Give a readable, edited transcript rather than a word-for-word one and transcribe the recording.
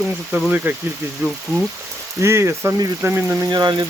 Тому що це велика кількість білку. І самі вітамінно-мінеральні.